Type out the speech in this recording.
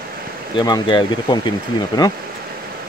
Yeah, man, guys, get the pumpkin clean up, you know.